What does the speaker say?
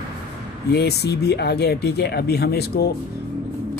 ये सी भी आ गया, ठीक है। अभी हम इसको